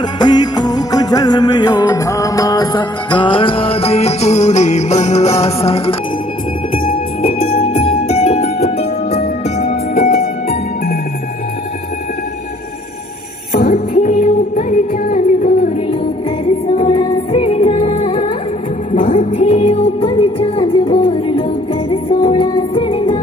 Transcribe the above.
ही कूख जलमियो भामासा, राणा दी पूरी मन आसा। माथे ऊपर चांद बोरलो कर सोना सिंगार, माथे ऊपर चांद बोरलो कर सोना सिंगार।